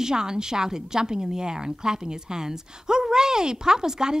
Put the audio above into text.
Jean shouted, jumping in the air and clapping his hands. "Hooray! Papa's got